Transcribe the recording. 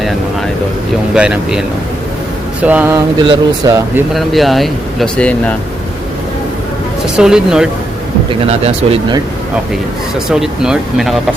Ayan mga idol, yung biyahe ng PNO. So ang De La Rosa, yun pa rin ang biyahe, Lucena. Sa Solid North, tignan natin ang Solid North. Okay, sa Solid North, may.